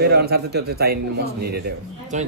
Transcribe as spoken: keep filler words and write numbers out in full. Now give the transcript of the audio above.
मेरो अनुसार त त्यो चाहिँ चाहिने, मोस्ट निडेड हो।